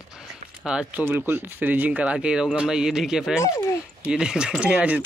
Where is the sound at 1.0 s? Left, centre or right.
Right.